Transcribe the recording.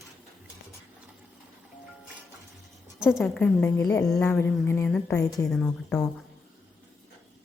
പച്ച ചക്ക ഉണ്ടെങ്കിൽ എല്ലാവരും ഇങ്ങനെയൊന്ന് ട്രൈ ചെയ്ത് നോക്കട്ടോ.